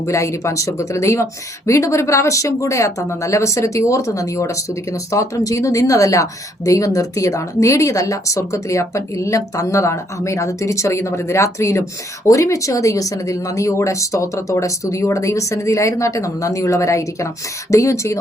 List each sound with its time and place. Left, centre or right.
0.1 s speech: left